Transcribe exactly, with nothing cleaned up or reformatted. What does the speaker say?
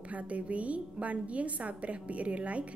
ផាទេវីបានយាងសោយព្រះពិរាល័យ។